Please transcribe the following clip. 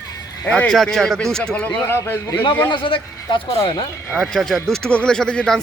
আচ্ছা, এটা দুষ্টু। ফলো করে নাও ফেসবুকে। রিমা বন্যার সাথে কাজ করা হয় না। আচ্ছা, দুষ্টু কোকিলের সাথে যে ডান্স।